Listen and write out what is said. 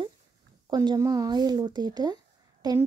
கொஞ்சமாக ஆயில் ஊற்றிட்டு 10.